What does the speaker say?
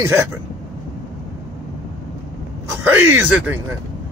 Happen. Crazy things happen.